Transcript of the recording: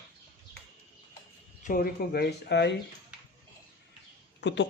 Chori ko guys ay putok.